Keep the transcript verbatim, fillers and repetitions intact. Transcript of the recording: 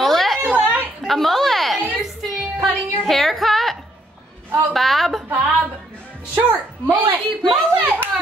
Mullet? A mullet. Cutting your haircut? Oh. Bob? Bob. Short. Mullet. Mullet.